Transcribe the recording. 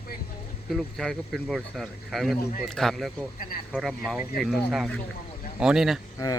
คือลูกชายก็เป็นบริษัทขายวัสดุก่อสร้างแล้วก็เขารับเหมานี่เขาสร้าง อ๋อนี่นะ เออ